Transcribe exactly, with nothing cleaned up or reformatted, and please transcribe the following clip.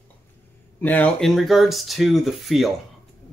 Now, in regards to the feel,